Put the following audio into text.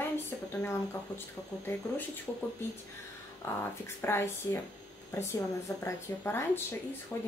Потом Миланка хочет какую-то игрушечку купить в фикс-прайсе. Просила нас забрать ее пораньше и сходим.